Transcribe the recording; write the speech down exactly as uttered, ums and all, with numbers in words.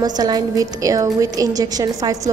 Saline with uh, with injection five.